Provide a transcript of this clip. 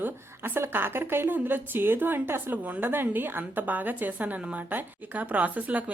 అసలు కాకరకాయలు ఇందులో చేదు అంటే అసలు ఉండదండి, అంత బాగా చేశాను అనమాట. ఇక ప్రాసెస్లోకి.